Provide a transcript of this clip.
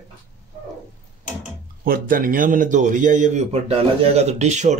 और धनिया मैंने धो लिया, ये भी ऊपर डाला जाएगा। तो डिश। और।